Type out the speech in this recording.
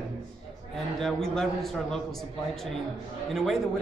And we leveraged our local supply chain in a way that would